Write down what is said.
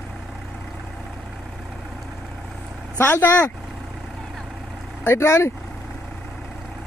సాల్టా ఇటు రాని.